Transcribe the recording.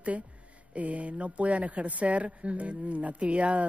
No puedan ejercer en actividad.